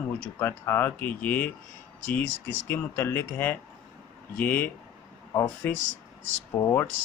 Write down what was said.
हो चुका था कि ये चीज़ किसके मुतल्लिक है। ये ऑफिस, स्पोर्ट्स।